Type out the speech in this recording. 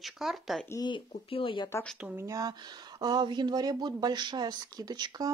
Карта, и купила я так, что у меня в январе будет большая скидочка.